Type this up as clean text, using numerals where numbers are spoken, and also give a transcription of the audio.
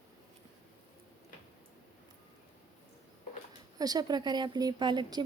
अशा प्रकारे आपली पालकची.